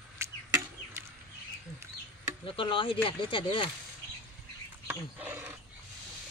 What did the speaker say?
แล้วก็รอให้เดือดเด้อจ้ะเด้อ